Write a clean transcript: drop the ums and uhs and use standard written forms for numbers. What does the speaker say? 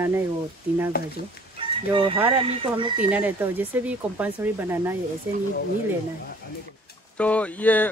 है वो टीना घर जो हर आदमी को हम लोग टीना रहता है, जैसे भी कंपलसरी बनाना है, ऐसे नहीं लेना है। तो ये।